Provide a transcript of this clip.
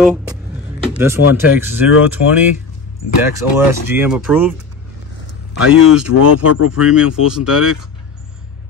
This one takes 020, Dex OS GM approved. I used Royal Purple Premium Full Synthetic.